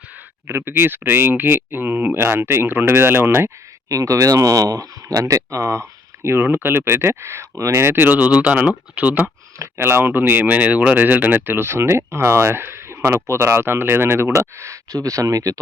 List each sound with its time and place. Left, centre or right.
0.4 s speech: right
3.8 s speech: right
6.2 s speech: right
7.9 s speech: right
9.7 s speech: right